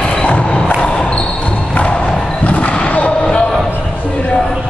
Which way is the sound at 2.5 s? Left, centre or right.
Left.